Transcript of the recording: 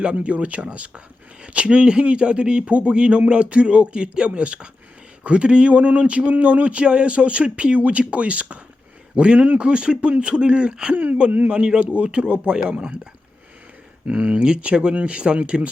남겨놓지 않았을까? 친일 행위자들이 보복이 너무나 두려웠기 때문이었을까? 그들의 원혼은 지금 어느 지하에서 슬피 우짖고 있을까? 우리는 그 슬픈 소리를 한 번만이라도 들어봐야만 한다. 이 책은 희산.